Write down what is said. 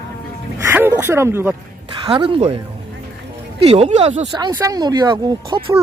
한국 사람들과 다른 거예요. 여기 와서 쌍쌍놀이하고 커플.